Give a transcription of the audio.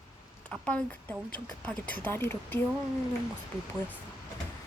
아빠는 그때 엄청 급하게 두 다리로 뛰어오는 모습을 보였어.